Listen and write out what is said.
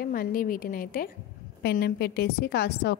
మళ్ళీ వీటిని అయితే పెన్నం పెట్టేసి కాస్త.